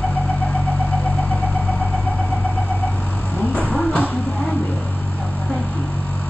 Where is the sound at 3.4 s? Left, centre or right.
Left.